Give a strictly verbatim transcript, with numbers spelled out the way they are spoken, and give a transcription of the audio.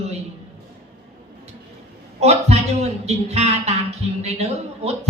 ย อดสะยืนกินคาตากคิงได้เด้ออด